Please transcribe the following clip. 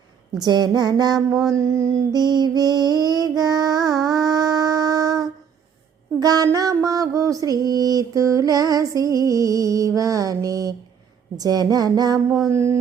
జననమొందివేగా ఘనమగు Shri తులసీవని జననముందివేగా.